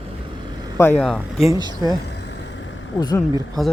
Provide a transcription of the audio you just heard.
Bayağı geniş ve uzun bir pazar.